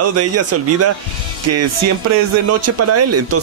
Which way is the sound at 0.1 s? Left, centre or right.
Right.